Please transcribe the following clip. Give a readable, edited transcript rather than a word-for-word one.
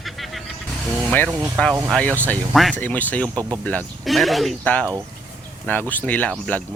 Kung mayroong taong ayaw sa'yo, sa iyong pagbablog, mayroon ding tao na gusto nila ang vlog mo.